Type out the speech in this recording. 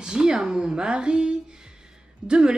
Dit à mon mari de me